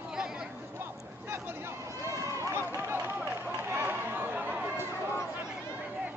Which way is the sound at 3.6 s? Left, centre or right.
Right.